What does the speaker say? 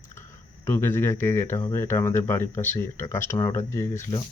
2 KG cake এটা হবে। এটা আমাদের বাড়ির পাশেই একটা কাস্টমার অর্ডার দিয়ে গেছিলো।